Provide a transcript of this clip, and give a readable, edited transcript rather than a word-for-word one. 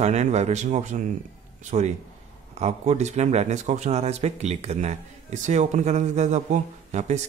Sound and vibration का option, sorry आपको display and brightness का ऑप्शन आ रहा है, इस पर क्लिक करना है। इसे ओपन करने के बाद आपको यहाँ पे।